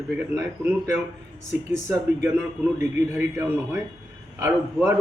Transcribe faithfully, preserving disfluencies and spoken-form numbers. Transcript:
Certificate নাই, কোনো তেওঁ চিকিৎসা বিজ্ঞানৰ কোনো ডিগ্ৰীধাৰী তেওঁ নহয় আৰু ভুৱা।